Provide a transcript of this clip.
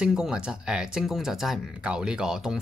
精工就真係唔夠呢個東。